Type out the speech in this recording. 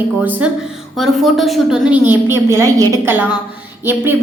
Course. ஒரு photo shoot வந்து நீங்கள் எப்படி எப்படியெல்லாம் எடுக்கலாம், எப்படி.